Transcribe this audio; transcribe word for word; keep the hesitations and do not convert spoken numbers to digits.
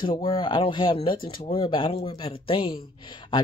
To the world, I don't have nothing to worry about. I don't worry about a thing. I